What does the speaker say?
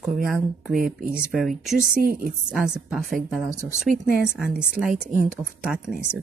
Korean grape is very juicy. It has a perfect balance of sweetness and a slight hint of tartness.